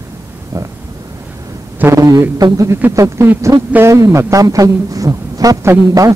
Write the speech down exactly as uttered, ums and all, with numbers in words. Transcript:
À. Thì trong cái, cái, cái, cái thiết kế mà tam thân, pháp thân, báo.